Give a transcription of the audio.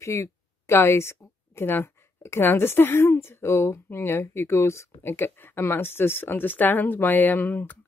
you guys can understand, or you know, you girls and monsters understand my.